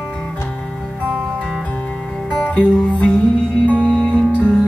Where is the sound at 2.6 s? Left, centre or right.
Left.